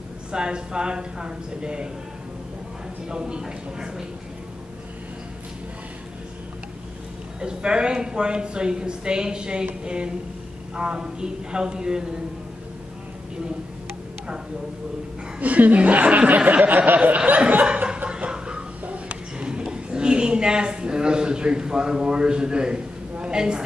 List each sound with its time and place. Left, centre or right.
0.3 s speech: right
3.1 s speech: right
7.3 s speech: right
15.4 s speech: right
17.8 s a sound: right